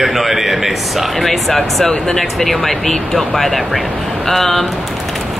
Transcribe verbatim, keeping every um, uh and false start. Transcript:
Have no idea. It may suck. It may suck. So the next video might be, don't buy that brand. Um,